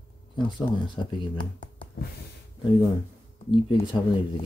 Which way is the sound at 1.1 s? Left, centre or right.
Centre.